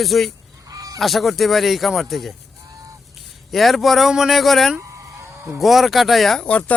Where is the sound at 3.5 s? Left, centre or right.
Centre.